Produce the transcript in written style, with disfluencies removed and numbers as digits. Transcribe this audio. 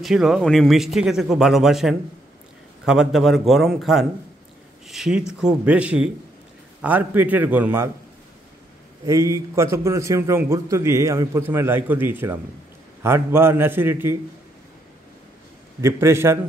ছিল উনি মিষ্টি খেতে খুব ভালোবাসেন, খাবার দাবার গরম খান, শীত খুব বেশি, আর পেটের গোলমাল। এই কতকগুলো সিমটম গুরুত্ব দিয়ে আমি প্রথমে লাইকো দিয়েছিলাম। Heartburn, acidity, depression.